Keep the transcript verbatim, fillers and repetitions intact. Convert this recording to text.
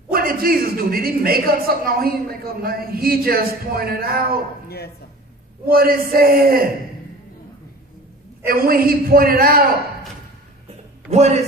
What did Jesus do? Did he make up something? No, he didn't make up nothing. He just pointed out Yes, sir. what it said. And when he pointed out what it